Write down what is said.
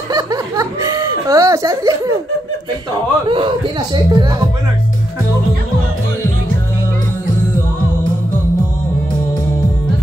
Saib. Thib no seb kawg.